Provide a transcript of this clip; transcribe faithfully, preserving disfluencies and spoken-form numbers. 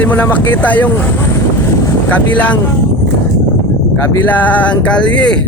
Hindi mo na makita yung kabilang kabilang kalye.